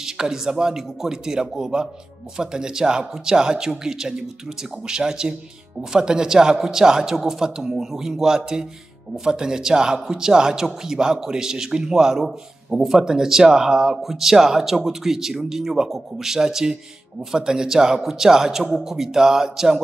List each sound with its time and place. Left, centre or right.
0.0 s speech: centre